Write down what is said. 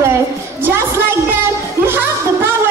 Just like them, you have the power.